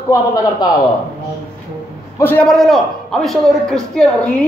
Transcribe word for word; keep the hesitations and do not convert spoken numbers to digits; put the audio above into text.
എന്ന കർത്താവ്. പക്ഷെ ഞാൻ പറഞ്ഞല്ലോ, അവിശ്വത ഒരു ക്രിസ്ത്യൻ.